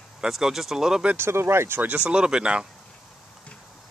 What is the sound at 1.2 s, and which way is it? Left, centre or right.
Speech, right.